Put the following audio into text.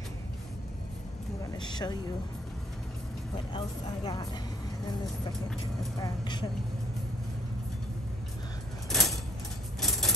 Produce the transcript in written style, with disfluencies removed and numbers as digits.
I'm going to show you what else I got in the second transaction.